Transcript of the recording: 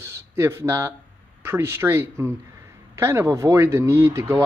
if not pretty straight, and kind of avoid the need to go